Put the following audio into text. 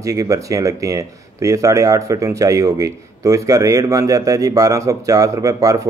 की बर्छियाँ लगती हैं। तो ये 8.5 फीट ऊंचाई होगी। तो इसका रेट बन जाता है जी 1250 रुपये पर फुट।